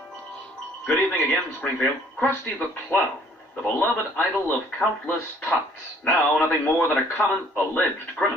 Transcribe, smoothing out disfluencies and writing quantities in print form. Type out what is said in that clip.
Good evening again, Springfield. Krusty the Clown, the beloved idol of countless tots, now nothing more than a common alleged criminal.